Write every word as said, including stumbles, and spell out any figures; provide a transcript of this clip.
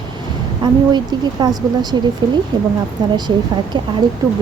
আমি ওই দিকে কাজগুলো সেরে ফেলি এবং আপনারা সেই ফাঁকে আরেকটু।